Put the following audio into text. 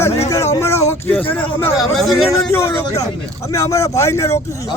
Leader અમારા વકીલ છે ને, અમે વકીલને નથી રોકતા, અમે અમારા ભાઈને રોકી છીએ.